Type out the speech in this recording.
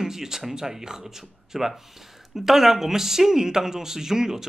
义存在于何处，是吧？当然，我们心灵当中是拥有这。